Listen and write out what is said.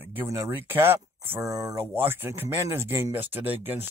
Giving a recap for the Washington Commanders game yesterday against